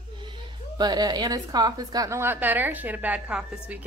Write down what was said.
But Anna's cough has gotten a lot better. She had a bad cough this weekend.